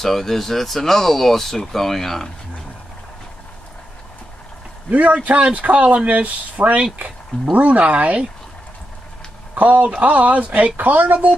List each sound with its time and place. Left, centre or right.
0.0 s speech: centre
4.9 s speech: right
9.6 s a man's voice: right